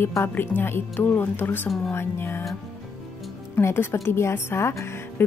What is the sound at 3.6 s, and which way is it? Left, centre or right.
Speech, left.